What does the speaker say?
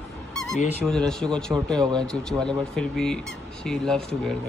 ये शूज़ रशु को छोटे हो गए हैं चूचू वाले, बट फिर भी she loves to wear.